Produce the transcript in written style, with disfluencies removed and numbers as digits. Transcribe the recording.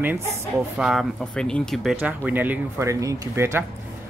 Of an incubator when you're looking for an incubator.